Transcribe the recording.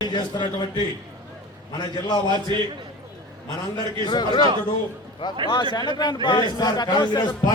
చేస్తున్నటువంటి మన జిల్లా వాసి, మనందరికీ సుపరిచితుడు, వైఎస్ఆర్ కాంగ్రెస్.